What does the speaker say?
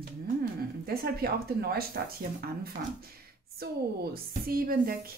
Deshalb hier auch der Neustart hier am Anfang. So, 7 der